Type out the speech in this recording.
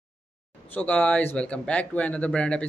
So guys, welcome back to another brand episode.